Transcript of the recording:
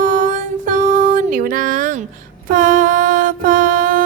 ลโซลนิ้วนางฟาฟา